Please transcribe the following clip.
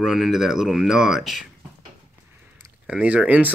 Run into that little notch. And these are